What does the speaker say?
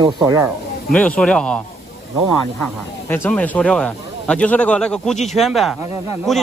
有塑料，没有塑料哈。有吗？你看看，还真没塑料哎。啊，就是那个估计圈呗。估计。